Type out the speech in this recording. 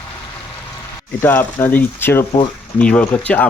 এটা আপনাদের ইচ্ছের ওপর নির্ভর করছে।